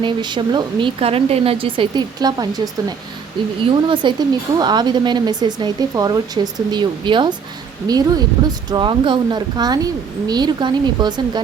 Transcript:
విషయంలో మీ current energies అయితే ఇట్లా పనిచేస్తున్నాయి. యూనివర్స్ అయితే మీకు ఆ విధమైన మెసేజ్ని అయితే ఫార్వర్డ్ చేస్తుంది. వ్యూయర్స్, మీరు ఇప్పుడు స్ట్రాంగ్గా ఉన్నారు. కానీ మీరు కానీ మీ పర్సన్ కానీ.